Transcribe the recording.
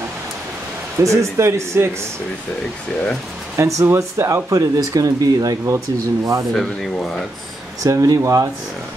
This is 36. 36, yeah. And so what's the output of this going to be, like voltage and wattage? 70 watts. 70 watts? Yeah.